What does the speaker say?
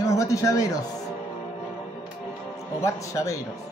Tenemos batillaveros. O bat llaveros.